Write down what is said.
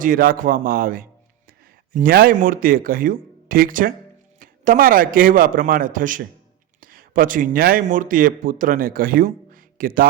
રાખવામાં આવે. ન્યાયમૂર્તિએ કહ્યું, ઠીક છે, તમારા કહેવા પ્રમાણે થશે. પછી ન્યાયમૂર્તિએ પુત્રને કહ્યું કે